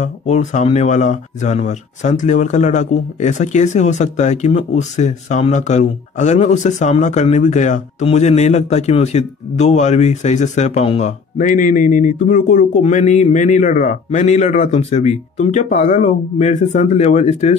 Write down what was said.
और सामने वाला जानवर संत लेवल का लड़ाकू, ऐसा कैसे हो सकता है कि मैं उससे सामना करूं? अगर मैं उससे सामना करने भी गया तो मुझे नहीं लगता कि मैं उसके दो बार भी सही से सह पाऊंगा। नहीं नहीं नहीं नहीं नहीं, तुम रुको रुको, मैं नहीं लड़ रहा, मैं नहीं लड़ रहा तुमसे अभी। तुम क्या पागल हो? मेरे से संत लेवल स्टेज।